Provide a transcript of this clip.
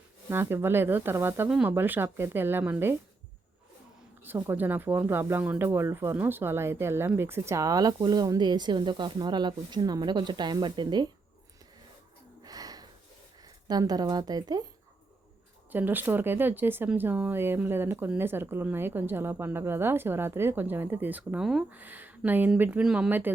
నాకు ఇవ్వలేదు. తర్వాత మొబైల్ షాప్కి అయితే వెళ్ళామండి. సో కొంచెం నా ఫోన్ ప్రాబ్లం ఉంటే old phone, so అలా అయితే వెళ్ళాం. బిగ్సీ చాలా కూల్గా ఉంది, ఏసీ ఉంది. ఒక half an hour అలా కూర్చున్నామండి, కొంచెం టైం పట్టింది. దాని తర్వాత అయితే జనరల్ స్టోర్కి అయితే వచ్చేసాం. సో ఏం లేదంటే కొన్ని సరుకులు ఉన్నాయి, కొంచెం అలా పండగ కదా శివరాత్రి, కొంచెం అయితే తీసుకున్నాము. నా ఇన్ బిట్వీన్ మా అమ్మాయి.